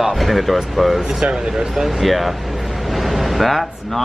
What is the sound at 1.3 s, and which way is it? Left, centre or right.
Speech, right.